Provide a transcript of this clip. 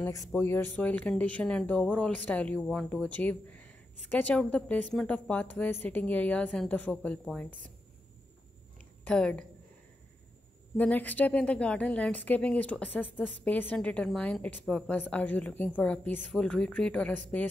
Exposure, soil condition, and the overall style you want to achieve. Sketch out the placement of pathways, sitting areas, and the focal points. Third, the next step in the garden landscaping is to assess the space and determine its purpose. Are you looking for a peaceful retreat or a space